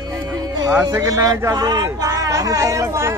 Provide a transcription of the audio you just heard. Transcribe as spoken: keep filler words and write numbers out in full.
आसे के नहीं जादे पानी पर लगतो।